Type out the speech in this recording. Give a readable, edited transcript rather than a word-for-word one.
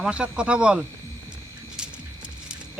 আমার সাথে কথা বল।